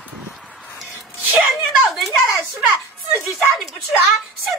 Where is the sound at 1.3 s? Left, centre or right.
Right.